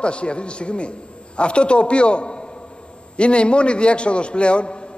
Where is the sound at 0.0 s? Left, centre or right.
Left.